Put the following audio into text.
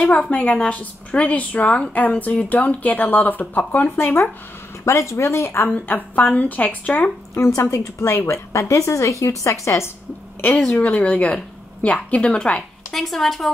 Flavor of my ganache is pretty strong, so you don't get a lot of the popcorn flavor, but it's really a fun texture and something to play with. But this is a huge success. It is really, really good. Yeah, give them a try. Thanks so much for